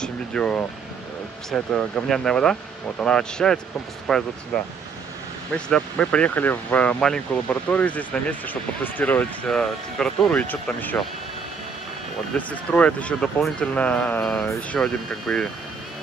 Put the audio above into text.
Видео вся эта говняная вода, вот она очищается, потом поступает вот сюда. Мы приехали в маленькую лабораторию здесь на месте, чтобы потестировать температуру и что-то там еще. Вот, здесь строят еще дополнительно еще один как бы.